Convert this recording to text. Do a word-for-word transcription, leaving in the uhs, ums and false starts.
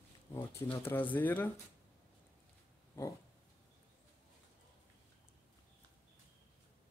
Ó, aqui na traseira, ó.